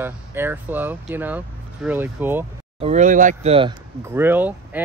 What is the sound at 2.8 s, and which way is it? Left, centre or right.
Speech, right.